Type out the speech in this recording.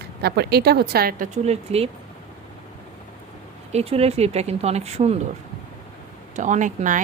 তারপর এটা হচ্ছে আর একটা চুলের ক্লিপ। এই চুলের ক্লিপটা কিন্তু অনেক সুন্দর, এটা অনেক নাইস।